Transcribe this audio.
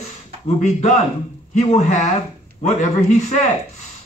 Will be done. He will have whatever he says.